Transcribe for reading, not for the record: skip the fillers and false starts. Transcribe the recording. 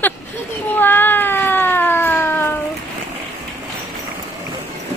Wow!